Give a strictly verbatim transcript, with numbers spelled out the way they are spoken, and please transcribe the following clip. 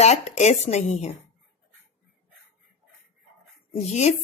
S नहीं है ये।